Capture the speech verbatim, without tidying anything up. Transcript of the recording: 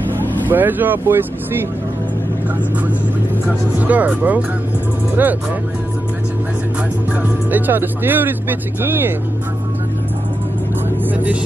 But as y'all boys can see, Scar, bro. What up, man? They tried to steal this bitch again. Let this.